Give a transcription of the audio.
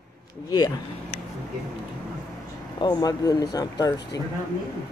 Yeah. Oh my goodness, I'm thirsty. What about me?